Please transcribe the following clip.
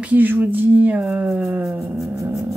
Puis je vous dis...